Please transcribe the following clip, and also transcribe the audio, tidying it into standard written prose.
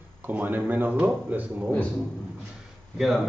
Como n es menos 2, le sumo 1. Queda.